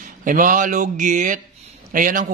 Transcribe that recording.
Ay mga kalugit, ayan ang